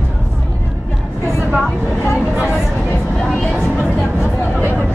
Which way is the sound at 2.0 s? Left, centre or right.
Left.